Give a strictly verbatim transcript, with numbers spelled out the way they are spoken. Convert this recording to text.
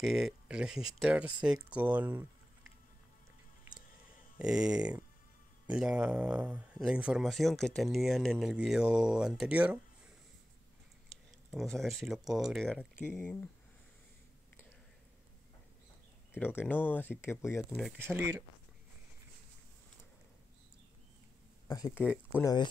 Que registrarse con eh, la, la información que tenían en el video anterior. Vamos a ver si lo puedo agregar aquí. Creo que no, así que voy a tener que salir. Así que una vez